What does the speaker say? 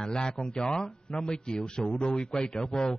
La con chó, nó mới chịu sụ đuôi quay trở vô.